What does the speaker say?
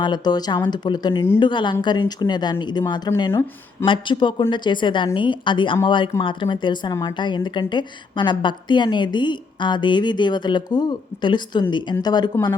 మాలతో, చామంతి పూలతో నిండుగా అలంకరించుకునేదాన్ని. ఇది మాత్రం నేను మర్చిపోకుండా చేసేదాన్ని. అది అమ్మవారికి మాత్రమే తెలుసు అనమాట. ఎందుకంటే మన భక్తి అనేది ఆ దేవీ దేవతలకు తెలుస్తుంది. ఎంతవరకు మనం.